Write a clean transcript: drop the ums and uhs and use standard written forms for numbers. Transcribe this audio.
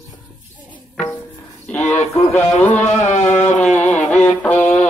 एक गाऊ आम्ही विठ्ठल.